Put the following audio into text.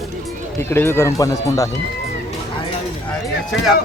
इकडे बी गरम पाण्याचं कुंड आहे.